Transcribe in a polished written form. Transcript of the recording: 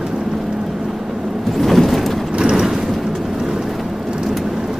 (no speech)